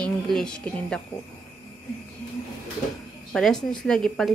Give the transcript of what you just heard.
English kining dako. Parehas ni sila gipalit.